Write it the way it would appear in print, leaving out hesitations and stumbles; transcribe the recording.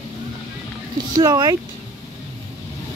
The slide.